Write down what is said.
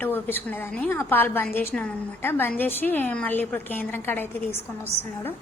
పోపించుకునేదాన్ని. ఆ పాలు బంద్ చేసినాను అనమాట. బంద్ చేసి మళ్ళీ ఇప్పుడు కేంద్రం కాడ అయితే తీసుకొని వస్తున్నాడు.